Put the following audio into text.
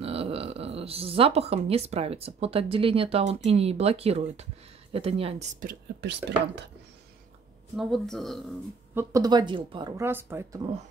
С запахом не справится. Потоотделение-то он и не блокирует. Это не антиперспирант. Но вот подводил пару раз, поэтому.